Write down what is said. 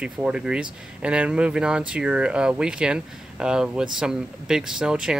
54 degrees. And then moving on to your weekend with some big snow chance.